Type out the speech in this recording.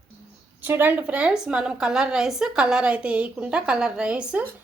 చూడండి ఫ్రెండ్స్, మనం colour rice colour అయితే వేయకుండా కలర్ రైస్.